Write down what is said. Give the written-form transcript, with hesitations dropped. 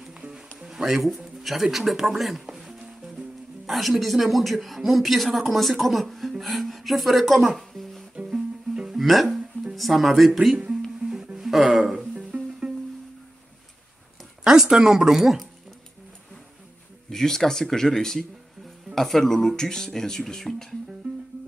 Voyez-vous, j'avais toujours des problèmes. Ah, je me disais, mais mon Dieu, mon pied, ça va commencer comment? Je ferai comment? Mais ça m'avait pris un certain nombre de mois jusqu'à ce que je réussisse à faire le lotus et ainsi de suite.